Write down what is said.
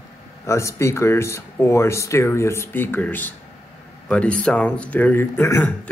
speakers or stereo speakers, but it sounds very,